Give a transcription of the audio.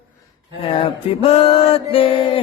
Happy birthday.